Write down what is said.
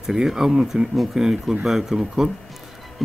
أو ممكن أن يكون biochemical.